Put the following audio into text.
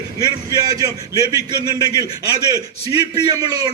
നിർവ്യാജം ലഭിക്കുന്നുണ്ടെങ്കിൽ അത് CPM.